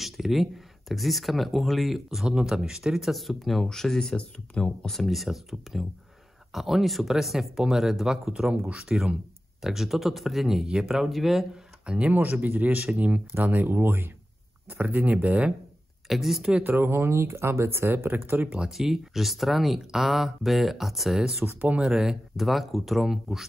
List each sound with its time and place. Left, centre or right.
0.0 s speech: centre
2.2 s speech: centre
4.8 s speech: centre
8.5 s speech: right
9.6 s speech: centre
11.8 s speech: right
12.1 s speech: right
13.3 s speech: right
14.7 s speech: right
16.1 s speech: centre
16.6 s speech: right
18.7 s speech: centre